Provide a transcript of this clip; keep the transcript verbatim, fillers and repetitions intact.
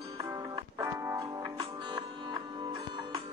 (no speech)